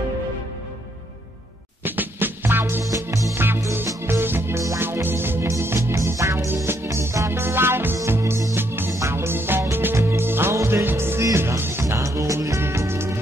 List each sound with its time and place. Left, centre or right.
1.9 s music: right
2.8 s music: right
3.8 s music: right
5.5 s organ: right
5.8 s music: right
6.3 s music: right
10.5 s music: right